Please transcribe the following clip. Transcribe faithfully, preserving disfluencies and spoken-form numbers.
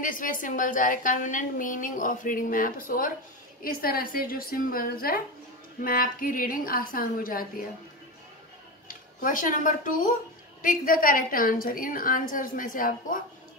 This way symbols are convenient meaning of reading maps. और इस तरह से जो सिंबल्स है, मैप की रीडिंग आसान हो जाती है। Question number two, tick the correct answer. In answers में से आपको।